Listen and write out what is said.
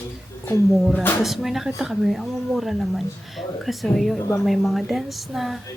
Kung mura. Tapos may nakita kami, ang mumura naman. Kasi yung iba may mga dents na.